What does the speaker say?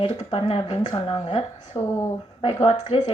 எடுத்து பண்ண அப்படின்னு சொன்னாங்க. So by God's grace.